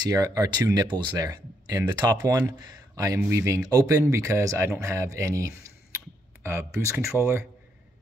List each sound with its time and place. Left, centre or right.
0.1 s speech: right
3.2 s speech: right
4.0 s speech: right